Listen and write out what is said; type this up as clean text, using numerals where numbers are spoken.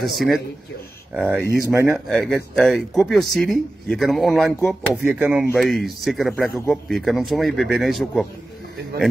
Gesien het. Hier is myne. Koop jou CD. Jy kan hom online koop of jy kan hom by sekere plekke koop. Jy kan hom sommer hier by Benhuis ook koop. En